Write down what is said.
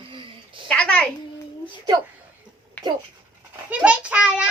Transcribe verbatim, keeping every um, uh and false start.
จัดไป จุก จุก พี่เพชรชา